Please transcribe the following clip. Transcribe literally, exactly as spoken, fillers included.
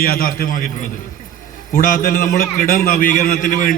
യാഥാർത്ഥ്യമാക്കിയിട്ടുള്ളത്. കൂടാതെ തന്നെ നമ്മൾ കിണർ നവീകരണത്തിന് വേണ്ടി.